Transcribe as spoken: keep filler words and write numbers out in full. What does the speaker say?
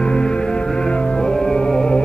(no speech)